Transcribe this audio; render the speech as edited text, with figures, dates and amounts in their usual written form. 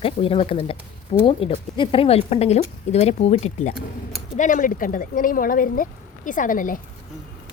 ഉയരം വെക്കുന്നുണ്ട്. പൂവും ഇടും. ഇത് ഇത്രയും വലുപ്പമുണ്ടെങ്കിലും ഇതുവരെ പൂവിട്ടിട്ടില്ല. ഇതാണ് നമ്മൾ എടുക്കേണ്ടത്. ഇങ്ങനെ ഈ മുള വരുന്ന ഈ സാധനമല്ലേ?